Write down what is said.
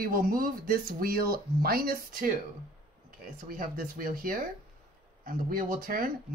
We will move this wheel -2. Okay, so we have this wheel here, and the wheel will turn.